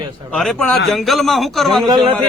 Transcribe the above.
અરે પણ આ જંગલમાં શું કરવાનું છે અમારે?